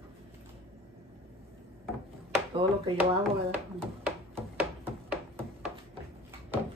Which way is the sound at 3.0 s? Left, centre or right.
Centre.